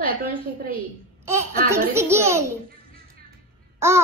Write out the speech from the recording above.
Ué, pra onde foi pra ir? É, tem que seguir ele. Ó.